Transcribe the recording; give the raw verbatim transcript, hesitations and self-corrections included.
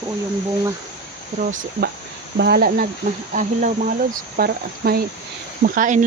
Yung bunga. Pero ba, bahala na ahilaw mga lods para may makain.